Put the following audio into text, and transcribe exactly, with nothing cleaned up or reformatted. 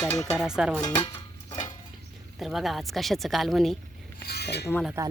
कार्य करा सर्वांनी. तर बघा, आज कशाचं कालवण आहे, तर तुम्हाला काल.